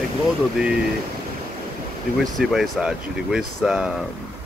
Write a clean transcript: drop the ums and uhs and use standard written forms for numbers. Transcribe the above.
E godo di questi paesaggi, di questa.